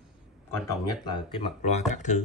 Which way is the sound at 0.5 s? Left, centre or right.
Centre.